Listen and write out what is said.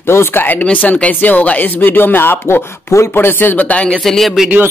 तो उसका एडमिशन कैसे होगा, इस वीडियो में आपको फुल प्रोसेस बताएंगे। इसलिए वीडियो